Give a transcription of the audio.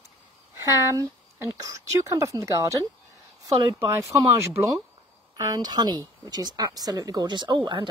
Ham and cucumber from the garden, followed by fromage blanc and honey, which is absolutely gorgeous. Oh, and